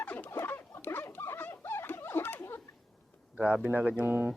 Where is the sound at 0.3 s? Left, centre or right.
Left.